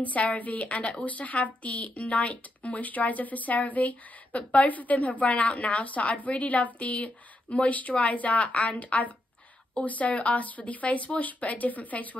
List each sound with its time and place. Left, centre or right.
0.0 s speech: left